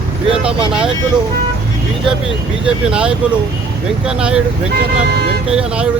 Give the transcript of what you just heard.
ప్రియతమ నాయకులు బీజేపీ నాయకులు వెంకయ్య నాయుడు.